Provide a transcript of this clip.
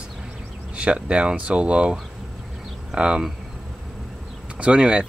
Shut down so low. So anyway, I